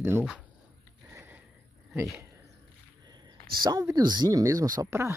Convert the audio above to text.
De novo. Aí. Só um videozinho mesmo, só pra